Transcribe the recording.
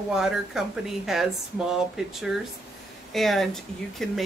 Water Company has small pitchers, and you can